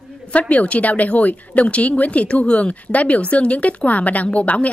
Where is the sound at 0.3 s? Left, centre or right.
Left.